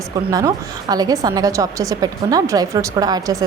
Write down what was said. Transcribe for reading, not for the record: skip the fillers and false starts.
చేసుకుంటున్నాను. అలాగే సన్నగా చాప్ చేసి పెట్టుకున్న డ్రై ఫ్రూట్స్ కూడా యాడ్ చేసేసుకుంటున్నాను.